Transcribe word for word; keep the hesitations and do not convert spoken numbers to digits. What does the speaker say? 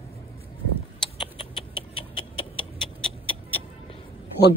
बहुत।